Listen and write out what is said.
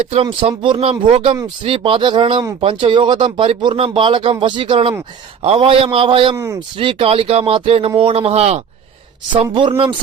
నేత్రం సంపూర్ణం భోగం శ్రీ పాదగ్రహణం పంచయోగతం పరిపూర్ణం బాలకం వశీకరణం అభయం అభయం శ్రీ కాళికా మాత్రే నమో నమః. సంపూర్ణం.